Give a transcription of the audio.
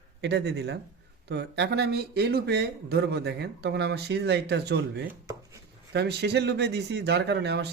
এটা দিয়ে দিলাম। তো এখন আমি এই লুপে ধরবো, দেখেন তখন আমার সিরিজ লাইটটা জ্বলবে। তো আমি শেষের লুপে দিছি, যার কারণে আমার।